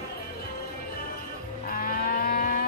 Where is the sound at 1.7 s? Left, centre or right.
Left.